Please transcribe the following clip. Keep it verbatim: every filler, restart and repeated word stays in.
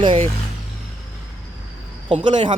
เลย ผมก็เลยทำ